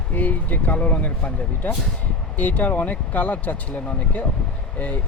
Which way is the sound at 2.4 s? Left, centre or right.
Left.